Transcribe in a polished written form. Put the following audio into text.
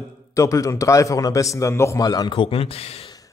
Doppelt und dreifach und am besten dann nochmal angucken.